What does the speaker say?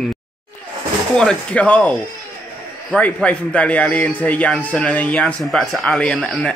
What a goal! Great play from Dele Alli into Janssen, and then Janssen back to Alli, and